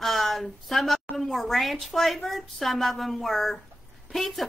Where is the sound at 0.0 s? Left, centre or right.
Centre.